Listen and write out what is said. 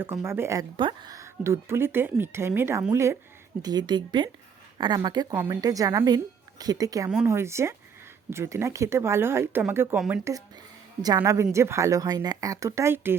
এরকমভাবে একবার দুধ পুলিতে মিঠাই মেড আমুলের দিয়ে দেখবেন আর আমাকে কমেন্টে জানাবেন খেতে কেমন হয়েছে। যদি না খেতে ভালো হয় তো আমাকে কমেন্টে জানাবেন যে ভালো হয় না, এতটাই টেস্ট।